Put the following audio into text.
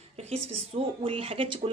رخيص في السوق، والحاجات دي كلها.